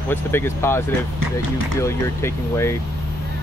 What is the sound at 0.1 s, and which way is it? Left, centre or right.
Speech, centre.